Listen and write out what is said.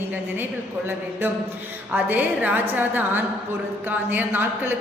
நீங்கள் நினைவில் கொள்ள வேண்டும். அதே ராஜா தான் ஒரு நாட்களுக்கு.